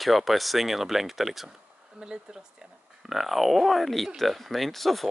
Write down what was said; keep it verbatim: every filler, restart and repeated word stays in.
Kö på Essingen och blänkte liksom. De är lite rostiga nu. Ja, lite, men inte så farligt.